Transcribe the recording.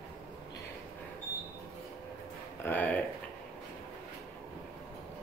Alright.